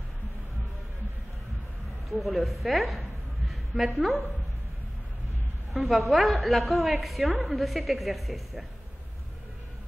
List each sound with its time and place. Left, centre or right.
2.0 s a woman's voice: centre
2.6 s a sound: centre
5.7 s a woman's voice: centre